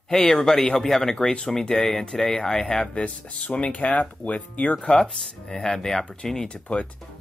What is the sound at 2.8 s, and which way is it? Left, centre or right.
Speech, left.